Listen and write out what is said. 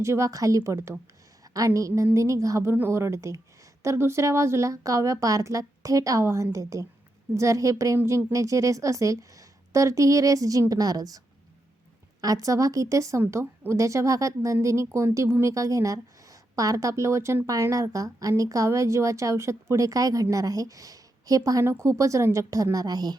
जीवा खाली पडतो आणि नंदिनी घाबरून ओरडते. तर दुसऱ्या बाजूला काव्या पार्थला थेट आव्हान देते. जर हे प्रेम जिंकण्याची रेस असेल तर ती ही रेस जिंकणारच. आजचा भाग इथेच संपतो. उद्याच्या भागात नंदिनी कोणती भूमिका घेणार, पार्थ आपलं वचन पाळणार का आणि काव्या जीवाच्या आयुष्यात पुढे काय घडणार आहे हे पाहणं खूपच रंजक ठरणार आहे.